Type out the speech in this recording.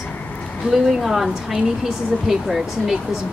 Gluing on tiny pieces of paper to make this